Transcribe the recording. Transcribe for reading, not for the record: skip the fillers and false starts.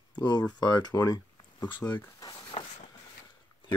A little over 520, looks like. Here.